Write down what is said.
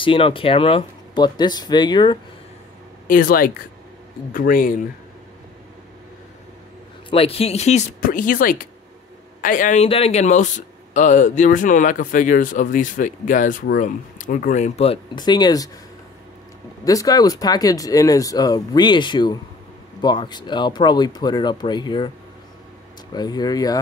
Seen on camera, but this figure is like green. Like he's like, I mean, then again, most the original Neca figures of these guys were green. But the thing is, this guy was packaged in his reissue box. I'll probably put it up right here. Right here, yeah.